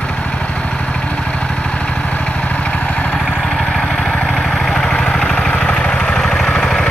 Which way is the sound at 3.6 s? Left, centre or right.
Centre.